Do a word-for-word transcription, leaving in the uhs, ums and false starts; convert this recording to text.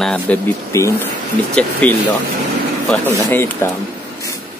Baby pink, dicat pilok warna hitam.